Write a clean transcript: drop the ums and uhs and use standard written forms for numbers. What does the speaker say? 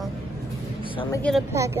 So I'm gonna get a pack.